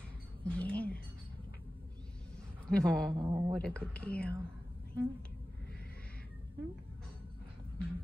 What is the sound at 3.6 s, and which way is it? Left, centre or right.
Speech, centre.